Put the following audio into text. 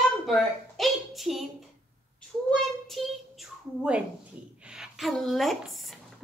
November 18th, 2020. And let's